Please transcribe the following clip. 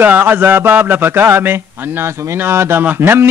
Azaabaaf lafa kaa'ame. الناس من آدم. Namni.